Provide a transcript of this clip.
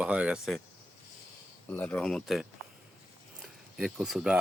হয়ে গেছে আল্লাহর রহমতে। এই কচুটা।